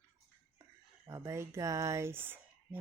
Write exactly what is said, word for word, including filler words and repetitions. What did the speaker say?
Bye-bye guys.